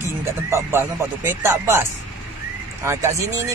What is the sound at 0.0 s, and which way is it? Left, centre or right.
Speech, centre.